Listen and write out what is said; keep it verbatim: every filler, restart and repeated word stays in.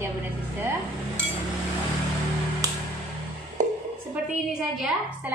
Ya Bunda Sister. Seperti ini saja. Setelah